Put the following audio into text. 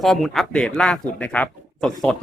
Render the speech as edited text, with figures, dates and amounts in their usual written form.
ข้อมูลอัปเดตล่าสุดนะครับ สดๆ